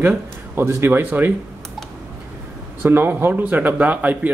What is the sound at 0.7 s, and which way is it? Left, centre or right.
Speech, right.